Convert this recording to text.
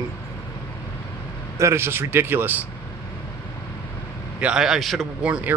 That is just ridiculous. Yeah, I should have worn ear.